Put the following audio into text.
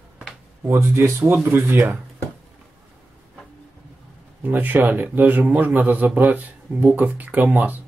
Вот здесь вот, друзья, в начале даже можно разобрать буковки КАМАЗ.